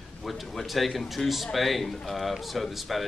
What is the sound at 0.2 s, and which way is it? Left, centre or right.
A man's voice, centre.